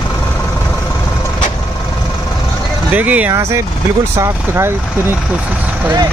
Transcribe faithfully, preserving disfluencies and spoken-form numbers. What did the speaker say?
देखिए यहाँ से बिल्कुल साफ दिखाई देने की कोशिश करेंगे।